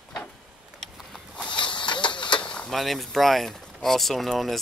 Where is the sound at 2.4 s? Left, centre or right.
Centre.